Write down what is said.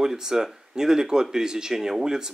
Находится недалеко от пересечения улиц.